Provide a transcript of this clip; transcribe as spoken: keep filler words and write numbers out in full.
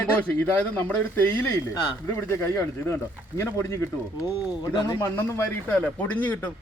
ഇതായത് നമ്മുടെ ഒരു തേയിലയില്ലേ, ഇത് പിടിച്ച കൈ കാണിച്ചു, ഇത് കണ്ടോ, ഇങ്ങനെ പൊടിഞ്ഞ് കിട്ടുമോ? ഓ. ഇത് നമ്മൾ മണ്ണൊന്നും വാരി ഇട്ടല്ലേ പൊടിഞ്ഞ് കിട്ടും.